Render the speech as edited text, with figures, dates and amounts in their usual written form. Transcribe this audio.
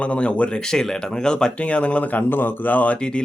പറഞ്ഞാൽ ഒരു രക്ഷയില്ല കേട്ടോ. നിങ്ങൾക്കത് പറ്റുമെങ്കിൽ നിങ്ങളൊന്ന് കണ്ടു നോക്കുക. OTT.